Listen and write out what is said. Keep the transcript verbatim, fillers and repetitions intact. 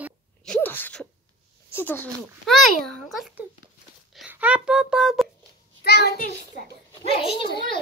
Шин тосч. Чи тосч. Аа, хангалттай. А бо бо. За, өндөр. Энийг өөрөө.